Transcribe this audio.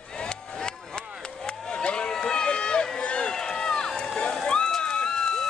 Coming hard. Going at a pretty good clip here. Could have a good crash.